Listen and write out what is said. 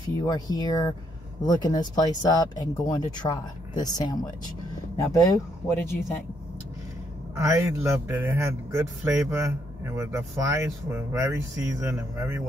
You are here looking this place up and going to try this sandwich. Now, Boo, what did you think? I loved it. It had good flavor. The fries were very seasoned and very